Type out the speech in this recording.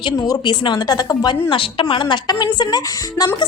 100 പീസിന് വന്നിട്ട്. അതൊക്കെ വൻ നഷ്ടമാണ്. നഷ്ടം മീൻസ് തന്നെ നമുക്ക്.